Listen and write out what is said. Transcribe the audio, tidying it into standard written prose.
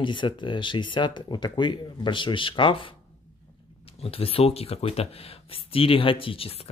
70-60, вот такой большой шкаф, вот высокий какой-то, в стиле готическом.